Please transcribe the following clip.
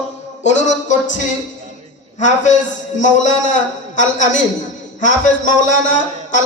অনুরোধ করছি হাফেজ মাওলানা আল আমিন, হাফেজ মাওলানা আল।